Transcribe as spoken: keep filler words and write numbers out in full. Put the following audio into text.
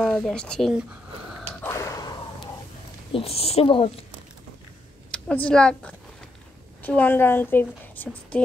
This thing. It's super hot. It's like two hundred sixty.